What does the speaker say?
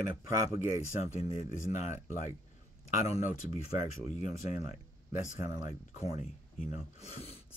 Gonna propagate something that is not like, I don't know to be factual. You get what I'm saying? Like, that's kind of like corny, you know?